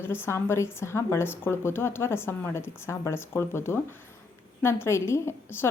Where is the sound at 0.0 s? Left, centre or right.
Centre.